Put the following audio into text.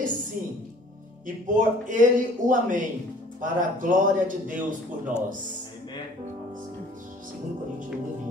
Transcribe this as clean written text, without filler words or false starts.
Sim, e por ele o amém, para a glória de Deus por nós. Amém. 2 Coríntios 1,